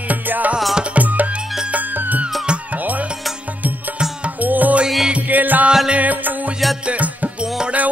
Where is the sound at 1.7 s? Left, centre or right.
Right.